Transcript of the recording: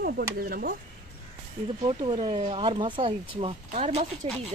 போட்டது நம்ம இது போட்டு ஒரு 6 மாதம் ஆயிடுச்சுமா. 6 மாதம் செடி.